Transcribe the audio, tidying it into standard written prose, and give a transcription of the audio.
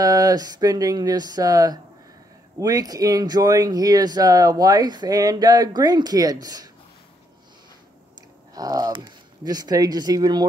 spending this week enjoying his wife and grandkids. This page is even more